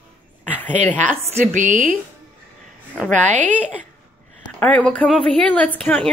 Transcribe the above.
It has to be, right? All right, well, come over here. Let's count your